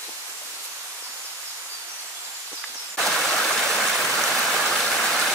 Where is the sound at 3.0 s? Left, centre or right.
Centre.